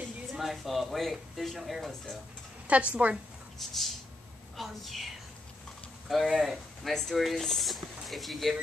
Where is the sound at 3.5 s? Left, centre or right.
Centre.